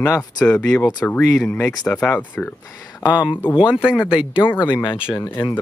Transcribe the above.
Enough to be able to read and make stuff out through. One thing that they don't really mention in the